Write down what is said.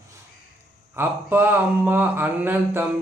அப்பா, அம்மா, அண்ணன், தம்பி.